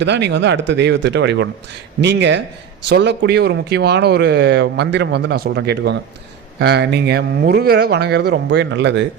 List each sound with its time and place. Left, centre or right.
0.0 s speech: right